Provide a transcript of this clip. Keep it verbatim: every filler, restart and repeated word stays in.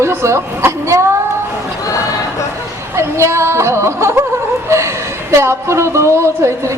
오셨어요? 안녕. 안녕. 네, 앞으로도 저희 드림.